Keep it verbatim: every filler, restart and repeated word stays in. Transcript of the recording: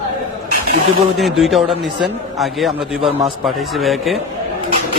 ইতিপূর্বে তিনি দুইটা অর্ডার নিছেন, আগে আমরা দুইবার মাছ পাঠাইছি ভাইয়াকে।